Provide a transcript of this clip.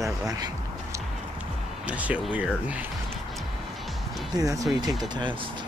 Whatever. That shit weird. I think that's where you take the test.